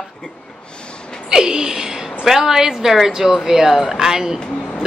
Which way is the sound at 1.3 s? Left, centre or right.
Right.